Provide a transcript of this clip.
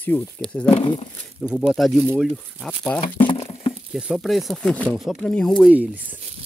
Outro, que essas daqui eu vou botar de molho à parte, que é só para essa função, só para me roer eles.